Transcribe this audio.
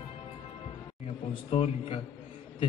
Apostolica.